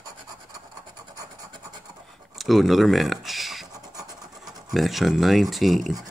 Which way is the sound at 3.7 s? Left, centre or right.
Right.